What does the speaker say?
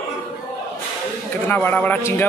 कितना बड़ा बड़ा चिंगा।